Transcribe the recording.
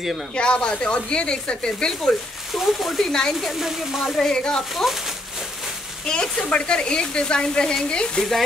क्या बात है। और ये देख सकते हैं बिल्कुल 249 के अंदर ये माल रहेगा आपको, एक से बढ़कर एक डिजाइन रहेंगे। डिजाइन।